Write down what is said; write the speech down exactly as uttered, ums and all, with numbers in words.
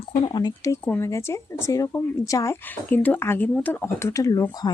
এখন অনেকটাই কমে গেছে, সেরকম যায়, কিন্তু আগের মতন অতটা লোক হয়।